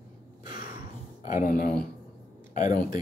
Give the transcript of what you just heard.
I don't know. I don't think.